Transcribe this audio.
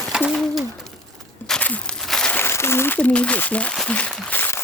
โอ้ ตรงนี้จะมีเห็ดแล้ว